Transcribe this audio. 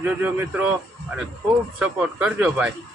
જોજો મિત્રો, અને ખૂબ સપોર્ટ કરજો ભાઈ.